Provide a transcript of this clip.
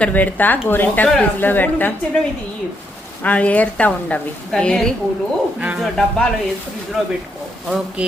ఇక్కడ పెడతా, గోరింటాకు ఫ్రిడ్జ్లో పెడతా. ఇది ఏరుతా ఉండవి. గన్నేరు పూలు ఫ్రిడ్జ్ డబ్బాలో వేసి ఫ్రిడ్జ్లో పెట్టుకో. ఓకే.